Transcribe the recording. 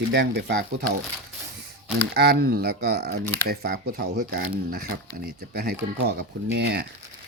แบ่งไปฝากผู้เฒ่า หนึ่งอัน แล้วก็เอานี้ไปฝากผู้เฒ่าคือกันนะครับ อันนี้จะไปให้คุณพ่อกับคุณแม่